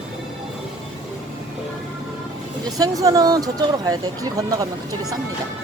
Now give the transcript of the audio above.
이제 생선은 저쪽으로 가야 돼. 길 건너가면 그쪽이 쌉니다.